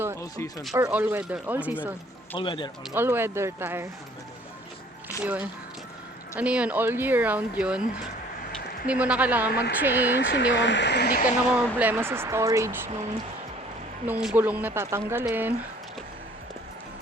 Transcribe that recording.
All season. Or all weather? All season. All weather. All weather tire. All weather tires. Yun. Ano yun? All year round yun. Hindi mo na kailangan mag-change. Hindi ka na problema sa storage nung gulong na tatanggalin.